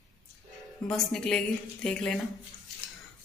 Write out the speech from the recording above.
बस निकलेगी, देख लेना।